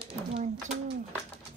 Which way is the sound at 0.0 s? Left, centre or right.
Right.